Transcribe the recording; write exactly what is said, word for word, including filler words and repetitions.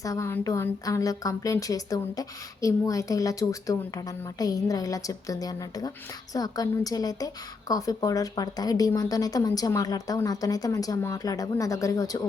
అంటూ అలా కంప్లైంట్ చేస్తూ ఉంటే ఇమ్ము అయితే ఇలా చూస్తూ ఉంటాడనమాట, ఏంద్రా ఇలా చెప్తుంది అన్నట్టుగా. సో అక్కడి నుంచి అయితే కాఫీ పౌడర్ పడతాయి. డీమాన్తోనైతే మంచిగా మాట్లాడతావు, నాతోనైతే మంచిగా మాట్లాడవు, నా దగ్గరికి వచ్చి.